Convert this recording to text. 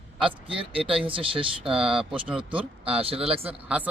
আজকের এটাই হচ্ছে শেষ প্রশ্নের উত্তর। সেটা লাগছেন হাসান।